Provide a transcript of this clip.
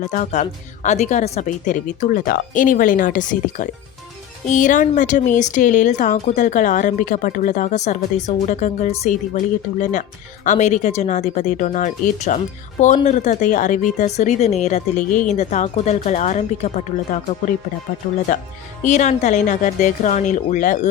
உள்ளதாக அதிகார சபை தெரிவித்துள்ளது. இனி வெளிநாட்டு செய்திகள். ஈரான் மற்றும் இஸ்ரேலில் தாக்குதல்கள் ஆரம்பிக்கப்பட்டுள்ளதாக சர்வதேச ஊடகங்கள் செய்தி வெளியிட்டுள்ளன. அமெரிக்க ஜனாதிபதி டொனால்ட் ட்ரம்ப் போர் நிறுத்தத்தை அறிவித்த சிறிது நேரத்திலேயே இந்த தாக்குதல்கள் ஆரம்பிக்கப்பட்டுள்ளதாக குறிப்பிடப்பட்டுள்ளது. ஈரான் தலைநகர் தெஹ்ரானில் உள்ள